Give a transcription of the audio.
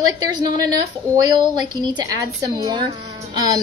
Like there's not enough oil, like you need to add some more.